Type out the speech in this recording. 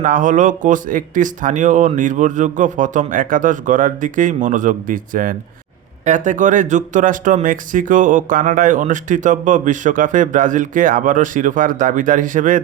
না হলেও কোচ একটি স্থানীয় ও নির্ভরযোগ্য প্রথম একাদশ গড়ার দিকেই মনোযোগ দিচ্ছেন। এতে করে যুক্তরাষ্ট্র, মেক্সিকো ও কানাডায় অনুষ্ঠিতব্য বিশ্বকাপে ব্রাজিলকে আবারও শিরোপার দাবিদার হিসেবে।